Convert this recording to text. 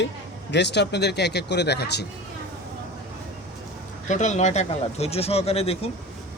ড্রেসটা আপনাদেরকে এক এক করে দেখাচ্ছি। টোটাল 9টা কালার, ধৈর্য সহকারে দেখুন।